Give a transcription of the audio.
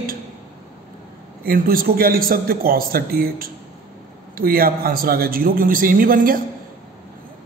Into इसको क्या लिख सकते हो, कॉस 38। तो ये आपका आंसर आ गया 0, क्योंकि सेम ही बन गया।